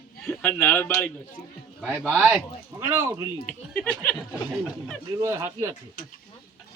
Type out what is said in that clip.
આ નાળં બાળી નાખી. Bye bye. પકડો ઢોલી. સાચી વાત છે.